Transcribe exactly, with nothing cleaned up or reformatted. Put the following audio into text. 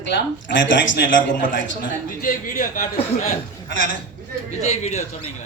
அண்ணே தேங்க்ஸ்ண்ணே, எல்லாருக்கும் ரொம்ப தேங்க்ஸ்ண்ணே. விஜய் வீடியோ காட்டுங்க சார். அண்ணா அண்ணே. விஜய் வீடியோ சொன்னீங்களே.